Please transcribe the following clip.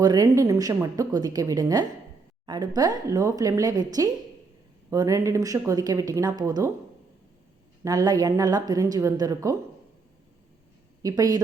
ஒரு 2 நிமிஷம் மட்டும் கொதிக்க விடுங்க. அடுப்பை லோ ஃப்ளேம்லேயே வச்சு ஒரு 2 நிமிஷம் கொதிக்க விட்டிங்கன்னா போதும். நல்லா எண்ணெய்லாம் பிரிஞ்சு வந்திருக்கும். இப்போ இது.